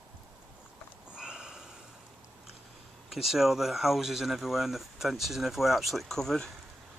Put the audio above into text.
You can see all the houses and everywhere and the fences and everywhere absolutely covered.